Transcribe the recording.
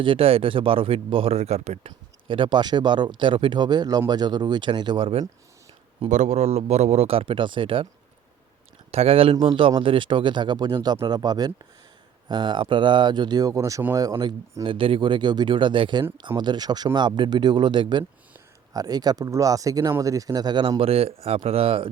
যেটা, এটা হচ্ছে 12 ফিট বহরের কার্পেট। এটা পাশে 12-13 ফিট হবে, লম্বা যতটুকু ইচ্ছা নিতে পারবেন। বড় বড় বড় বড় কার্পেট আছে এটার। থাকাকালীন পর্যন্ত আমাদের স্টকে থাকা পর্যন্ত আপনারা পাবেন। আপনারা যদিও কোনো সময় অনেক দেরি করে কেউ ভিডিওটা দেখেন, আমাদের সবসময় আপডেট ভিডিওগুলো দেখবেন। আর এই কার্পেটগুলো আছে কিনা আমাদের স্ক্রিনে থাকা নাম্বারে আপনারা।